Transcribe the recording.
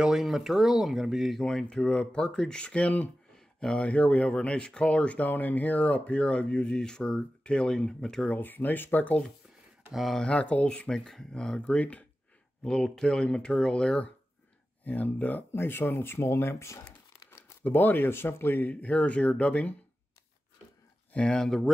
Tailing material, I'm going to be going to a partridge skin. Here we have our nice collars down in here. Up here I've used these for tailing materials. Nice speckled hackles make great little tailing material there, and nice little small nymphs. The body is simply hare's ear dubbing, and the